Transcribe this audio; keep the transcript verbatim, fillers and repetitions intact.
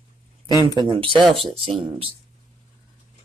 Fend for themselves, it seems.